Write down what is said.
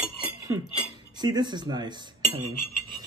See, this is nice. I mean,